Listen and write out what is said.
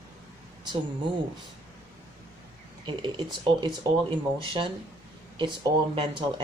to move. It's all emotion. It's all mental.